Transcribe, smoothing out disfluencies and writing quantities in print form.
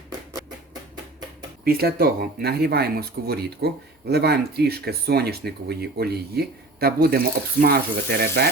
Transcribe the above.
Після того нагріваємо сковорідку, вливаємо трішки соняшникової олії та будемо обсмажувати реберця.